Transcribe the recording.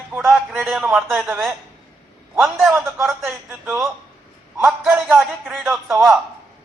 ಕೂಡ ಕ್ರೀಡೆಯನ್ನು ಮಾಡ್ತಾ ಇದ್ದೇವೆ. ಒಂದೇ ಒಂದು ಕೊರತೆ ಇದ್ದಿದ್ದು ಮಕ್ಕಳಿಗಾಗಿ ಕ್ರೀಡೋತ್ಸವ.